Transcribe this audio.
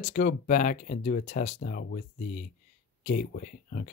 Let's go back and do a test now with the gateway.